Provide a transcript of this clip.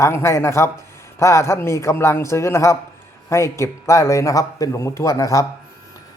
างให้นะครับ ถ้าท่านมีกำลังซื้อนะครับ ให้เก็บได้เลยนะครับ เป็นหลวงปู่ทวดนะครับ